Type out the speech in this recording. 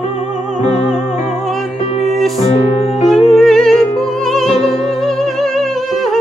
Anni suoi.